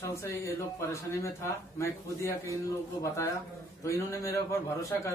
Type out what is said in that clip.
साल से ये लोग परेशानी में था। मैं खुद ही आके इन लोगों को बताया तो इन्होंने मेरे ऊपर भरोसा कर।